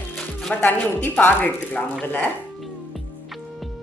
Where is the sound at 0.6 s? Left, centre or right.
Left.